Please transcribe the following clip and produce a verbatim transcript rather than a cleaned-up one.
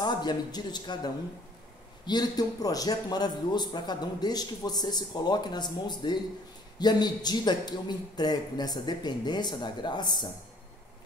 A medida de cada um. E Ele tem um projeto maravilhoso para cada um, desde que você se coloque nas mãos dele. E à medida que eu me entrego nessa dependência da graça,